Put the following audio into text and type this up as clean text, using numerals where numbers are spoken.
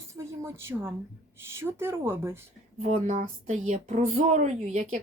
Своїм очам. Що ти робиш? Вона стає прозорою, як я.